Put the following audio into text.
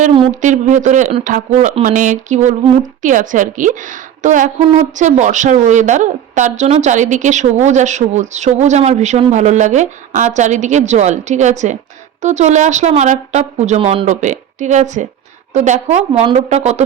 মূর্তির ভেতরে ঠাকুর, মানে কি বলবো, মূর্তি আছে আর কি। তো এখন হচ্ছে বর্ষার ওয়েদার, তার জন্য চারিদিকে সবুজ আর সবুজ সবুজ, আমার ভীষণ ভালো লাগে। আর চারিদিকে জল, ঠিক আছে। তো চলে আসলাম আর একটা পুজো মণ্ডপে, ঠিক আছে। তো দেখো মণ্ডপটা কত।